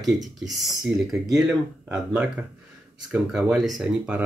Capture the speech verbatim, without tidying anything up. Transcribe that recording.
Пакетики с силикагелем, однако скомковались они по